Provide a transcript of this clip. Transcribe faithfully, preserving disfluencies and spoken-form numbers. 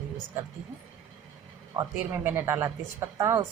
Use करती हूँ। और तेल में मैंने डाला तेज़पत्ता।